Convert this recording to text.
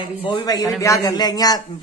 वो भी भाई भी ब्याह कर लिया इ'यां।